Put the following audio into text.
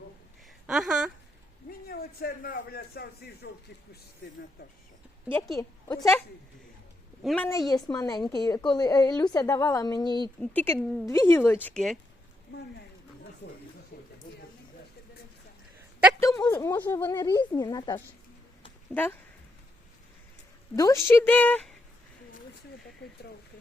Ага. Мені оце нравляться всі жовті кусти, Наташа. Які? Оце? У мене є маленький, коли Люся давала мені тільки дві гілочки. Маленькі. Так то може вони різні, Наташ? Да? Дощ іде. Ось такої травки.